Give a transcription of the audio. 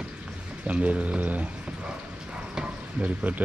Sambil daripada.